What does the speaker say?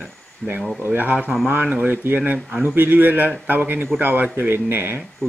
දැන් ඔය හා සමාන ඔය තියෙන අනුපිළිවෙල තව කෙනෙකුට අවශ්‍ය වෙන්නේ නැහැ.